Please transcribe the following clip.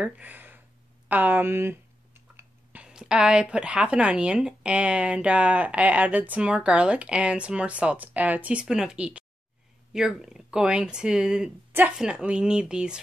I put half an onion and I added some more garlic and some more salt, a teaspoon of each. You're going to definitely need these.